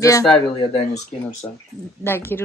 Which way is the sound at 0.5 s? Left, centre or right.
Left.